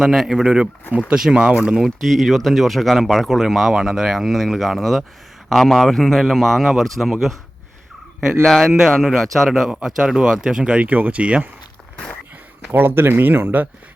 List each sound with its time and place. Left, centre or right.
0.0 s speech: centre
1.4 s speech: right
1.8 s speech: centre
8.4 s speech: centre
10.8 s speech: right
11.2 s speech: right
12.7 s speech: right